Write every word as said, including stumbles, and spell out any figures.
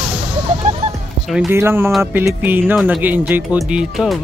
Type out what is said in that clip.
So hindi lang mga Pilipino nag-enjoy po dito.